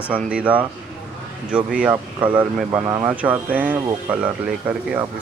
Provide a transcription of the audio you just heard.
पसंदीदा जो भी आप कलर में बनाना चाहते हैं वो कलर लेकर के आप।